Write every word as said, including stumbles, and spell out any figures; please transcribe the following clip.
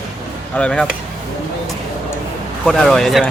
อร่อยไหมครับ โคตรอร่อยเลยใช่ไหม